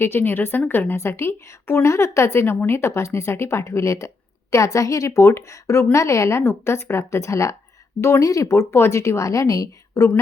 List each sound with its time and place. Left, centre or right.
0.0 s a woman's voice: left
6.4 s a woman's voice: left
8.7 s a woman's voice: left